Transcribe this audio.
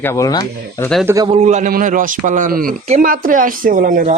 কেবল না? আচ্ছা, তাহলে তো কেবল উলানে মনে হয় রস পালান। কে মাত্র আসছে বলানের।